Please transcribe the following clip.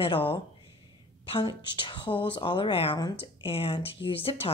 Middle, punched holes all around, and use zip ties.